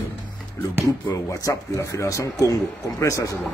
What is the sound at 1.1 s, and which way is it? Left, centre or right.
A man's voice, left.